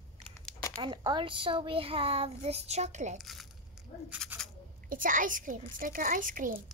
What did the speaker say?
And also we have this chocolate. It's an ice cream. It's like an ice cream.